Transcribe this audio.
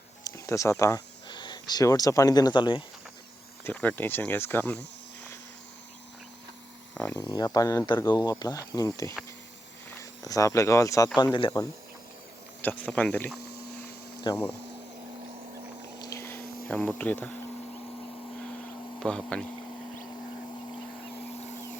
तसं आता शेवटचं पाणी देणं चालू आहे, तेवढं टेन्शन घ्यायचं काम नाही. आणि या पाण्यानंतर गहू आपला निघते. तसं आपल्या गावाला 7 पाणी दिले, आपण जास्त पाणी दिले, त्यामुळं ह्या मोटरी आता पहा पाणी.